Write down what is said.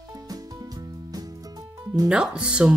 Not some